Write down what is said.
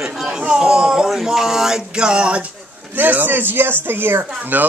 Oh my God. This is yesteryear. No.